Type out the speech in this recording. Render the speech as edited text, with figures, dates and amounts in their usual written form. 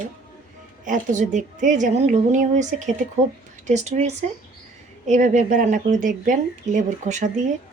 এত যে দেখতে যেমন লোভনীয় হয়েছে, খেতে খুব টেস্ট হয়েছে। এইভাবে একবার রান্না করে দেখবেন লেবুর খোসা দিয়ে।